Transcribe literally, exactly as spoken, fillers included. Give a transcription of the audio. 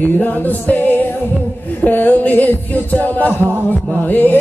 You'd understand. And if you tell my heart, my